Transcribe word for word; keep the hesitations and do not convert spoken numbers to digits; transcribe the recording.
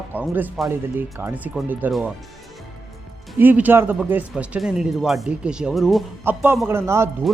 ಕಾಂಗ್ರೆಸ್ ಪಾಳ್ಯದಲ್ಲಿ ಕಾಣಿಸಿಕೊಂಡಿದ್ದರು. ಈ ವಿಚಾರದ ಬಗ್ಗೆ ಸ್ಪಷ್ಟನೆ ನೀಡಿರುವ ಡಿಕೆಶಿ ಅವರು, ಅಪ್ಪ ಮಗಳನ್ನ ದೂರ.